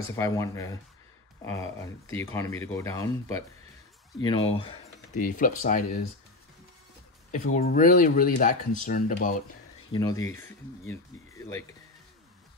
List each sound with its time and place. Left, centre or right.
0.1 s speech: centre; by 6.0 s left
7.2 s speech: left
9.9 s speech: centre